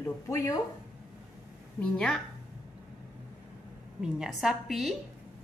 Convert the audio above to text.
Telur puyuh, minyak, minyak sapi.